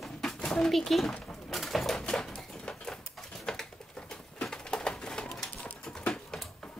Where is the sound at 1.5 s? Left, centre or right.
Centre.